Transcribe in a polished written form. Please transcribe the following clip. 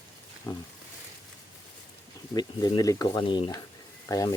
Dinilig ko kanina. Kaya may